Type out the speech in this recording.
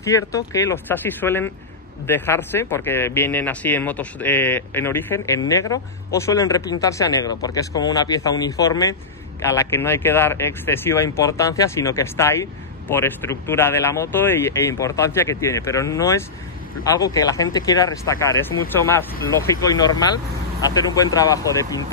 Cierto que los chasis suelen dejarse, porque vienen así en motos en origen, en negro, o suelen repintarse a negro, porque es como una pieza uniforme a la que no hay que dar excesiva importancia, sino que está ahí por estructura de la moto e importancia que tiene, pero no es algo que la gente quiera destacar, es mucho más lógico y normal hacer un buen trabajo de pintura.